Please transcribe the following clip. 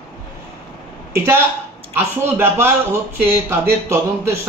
এটা আসল ব্যাপার হচ্ছে তাদের তদন্তের।